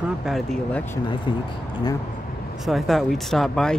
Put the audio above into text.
Trump out of the election, I think, you know. So I thought we'd stop by.